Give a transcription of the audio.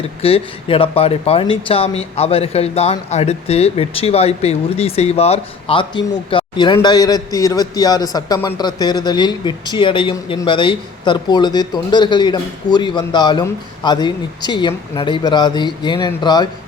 எடப்பாடி பழனிசாமி அவர்கள்தான் அடுத்து வெற்றி வாய்ப்பை உறுதி செய்வார். அதிமுக 2026 சட்டமன்ற தேர்தலில் வெற்றியடையும் என்பதை தற்பொழுது தொண்டர்களிடம் கூறி வந்தாலும் அது நிச்சயம் நடைபெறாது. ஏனென்றால்.